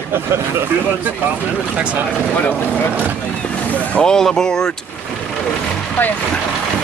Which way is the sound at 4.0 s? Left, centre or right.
Centre.